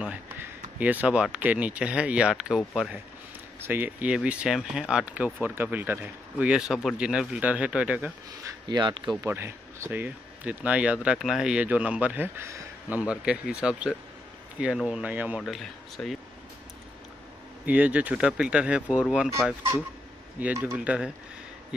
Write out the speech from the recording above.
है। ये सब 8 के नीचे है, ये 8 के ऊपर है, सही है। ये भी सेम है, 8 के ऊपर का फिल्टर है। ये सब ओरिजिनल फिल्टर है टोयोटा का, ये 8 के ऊपर है, सही है। जितना याद रखना है, ये जो नंबर है, नंबर के हिसाब से ये नो नया मॉडल है, सही है। ये जो छोटा फिल्टर है 4152, ये जो फिल्टर है।